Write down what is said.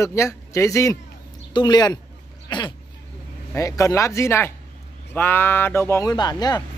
Lực nhá, chế zin, tum liền. Đấy, cần láp zin này và đầu bò nguyên bản nhá.